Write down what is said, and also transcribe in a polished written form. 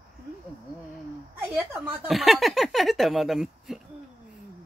Ai, tau mau, tau mau. Tau mau, tau.